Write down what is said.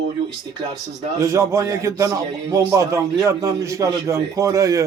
İstikrarsızlığa Japonya iki tane bomba atan, Vietnam işgal eden, Kore'yi.